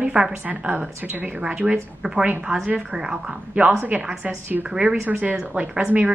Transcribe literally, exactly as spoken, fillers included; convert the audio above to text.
seventy-five percent of certificate graduates reporting a positive career outcome. You'll also get access to career resources like resume